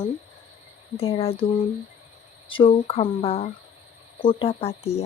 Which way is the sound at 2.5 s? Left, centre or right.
Left.